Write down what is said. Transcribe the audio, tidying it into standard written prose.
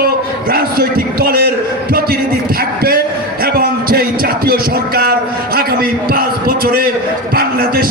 রাজনৈতিক দলের প্রতিনিধি থাকবে এবং যেই জাতীয় সরকার আগামী 5 বছরে বাংলাদেশ।